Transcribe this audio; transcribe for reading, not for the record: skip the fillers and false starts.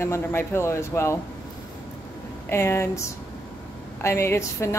Them under my pillow as well. And I mean, it's phenomenal.